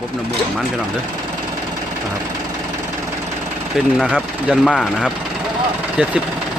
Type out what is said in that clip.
บบน้ำมันน้ำมันพี่น้องเด้อ นะครับ เป็นนะครับยันมานะครับ70